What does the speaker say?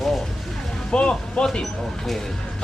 4 40. Okay.